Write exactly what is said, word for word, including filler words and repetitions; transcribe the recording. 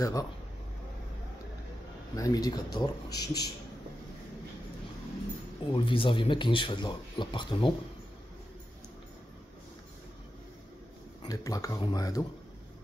دابا مع midi كدور الشمس، وال vis-à-vis ما كاينش في هاد l'appartement. Les placards هما هادو.